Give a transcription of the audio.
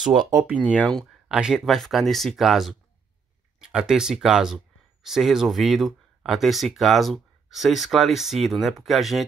Sua opinião, a gente vai ficar nesse caso até esse caso ser resolvido, até esse caso ser esclarecido, né? Porque a gente